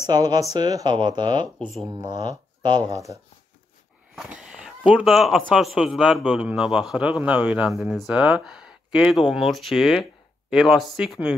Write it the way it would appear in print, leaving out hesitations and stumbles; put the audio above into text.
Dalğası havada uzununa dalğadır. Burada açar sözlər bölümünə baxırıq. Nə öyrəndinizə? Qeyd olunur ki, elastik.